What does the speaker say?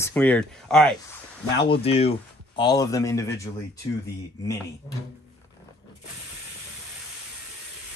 Weird. All right, now we'll do all of them individually to the Mini.